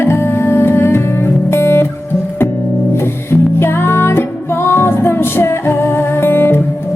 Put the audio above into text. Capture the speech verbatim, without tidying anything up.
Ja nie poddam się.